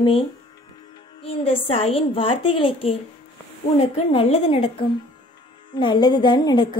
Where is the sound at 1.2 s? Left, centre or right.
Left.